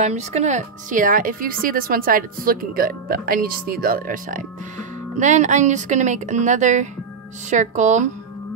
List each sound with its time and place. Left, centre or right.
0.0 s a woman's voice: right